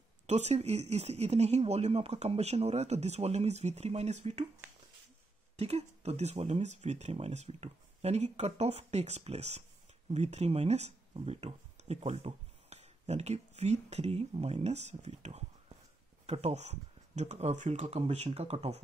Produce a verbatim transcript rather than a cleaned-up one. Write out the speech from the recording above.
तो सिर्फ इस इतने ही वॉल्यूम में आपका कंबशन हो रहा है, तो this volume is V three minus V two, ठीक है। तो this volume is V three minus V two, यानी कि cut off takes place V three minus V two equal to, यानी कि V three minus V two cut off, जो fuel का combustion का cut off.